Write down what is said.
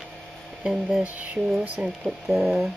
And the shoes, and put the